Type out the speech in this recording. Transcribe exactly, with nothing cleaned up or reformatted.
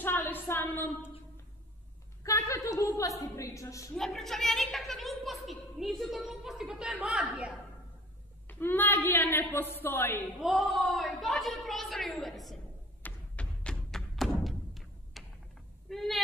Šališ sa mnom? Kakve to gluposti pričaš? Ne pričam ja nikakve gluposti. Nisu to gluposti, pa to je magija. Magija ne postoji. Oj, dođi do prozora i uveri se. Ne.